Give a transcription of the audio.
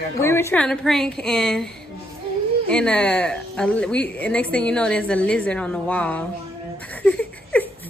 We were trying to prank and next thing you know, there's a lizard on the wall.